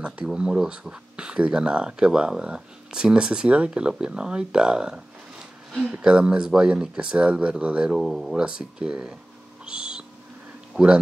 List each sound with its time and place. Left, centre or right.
0.0 s speech: centre
9.7 s a sound: centre
10.8 s speech: right